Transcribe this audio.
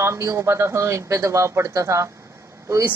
नहीं हो पाता था तो इन पे दबाव पड़ता था। तो इस।